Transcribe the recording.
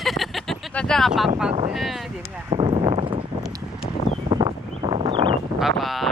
等陣阿伯伯你知點嘅？拜拜。